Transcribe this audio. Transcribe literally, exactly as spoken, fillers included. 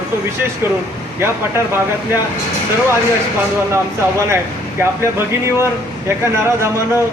तो विशेष करून या पठार भागातल्या सर्व आदिवासी बांधवांना आमचं आव्हान आहे की आपल्या भगिनीवर एका नराधमानं.